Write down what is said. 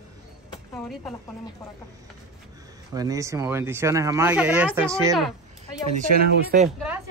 Ahorita las ponemos por acá. Buenísimo, bendiciones a Maggie, ahí está el cielo. Bendiciones a usted. Gracias.